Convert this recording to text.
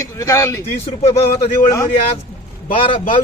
विकायला लागली. 30 रुपये भाव होता दिवाळीमध्ये, आज 12 22.